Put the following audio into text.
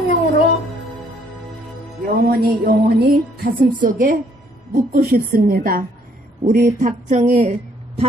대통령으로 영원히 영원히 가슴속에 묻고 싶습니다. 우리 박정희.